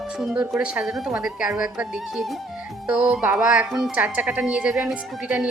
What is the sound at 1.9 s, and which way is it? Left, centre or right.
A woman's voice, centre.